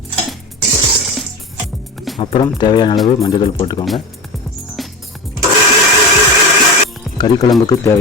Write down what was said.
அப்புறம் தேவையான அளவு மஞ்சள் தூள் போட்டுக்கோங்க. கறி குழம்புக்கு.